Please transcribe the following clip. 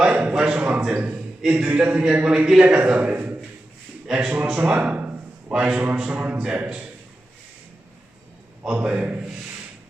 Y সমান Z. এই দুইটা থেকে একবারে কি লেখা যাবে? এক্স সমান সমান ওয়াই সমান সমান জেড। অতএব।